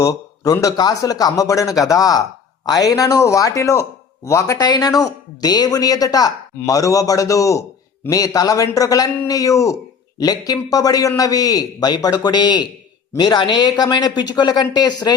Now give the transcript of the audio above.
2 కాసులకు అమ్మబడును గదా. అయినను వాటిలో ఒకటైనను దేవుని ఎదుట మరువబడదు. మీ తల వెంట్రుకలన్నీ లెక్కింపబడి ఉన్నవి. భయపడకుడి, మీరు అనేకమైన పిచ్చుకల కంటే.